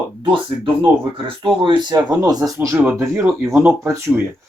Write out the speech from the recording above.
Досить давно використовується, воно заслужило довіру і воно працює.